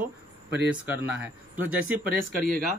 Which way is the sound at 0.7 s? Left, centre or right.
Centre.